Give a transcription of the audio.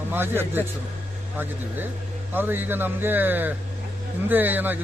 ಮಾಜಿ ಅಧ್ಯಕ್ಷರು ಆಗಿದ್ದೀವಿ. ಆದರೆ ಈಗ ನಮಗೆ ಹಿಂದೆ ಏನಾಗಿತ್ತು.